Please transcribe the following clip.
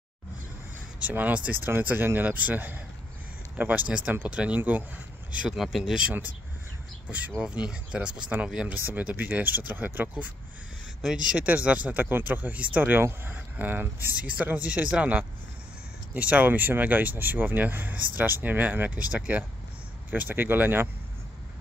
Siemano, z tej strony Codziennie Lepszy. Ja właśnie jestem po treningu, 7:50 po siłowni. Teraz postanowiłem, że sobie dobiję jeszcze trochę kroków. No i dzisiaj też zacznę taką trochę historią. Z historią z dzisiaj z rana. Nie chciało mi się mega iść na siłownię. Strasznie miałem jakiegoś takiego lenia.